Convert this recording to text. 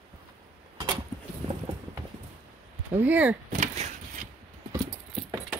Over here.